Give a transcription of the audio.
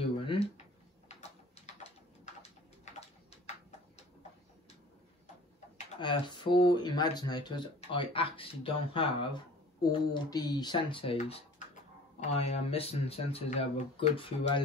Doing. For Imaginators, I actually don't have all the senseis. I am missing senseis. I have a good few.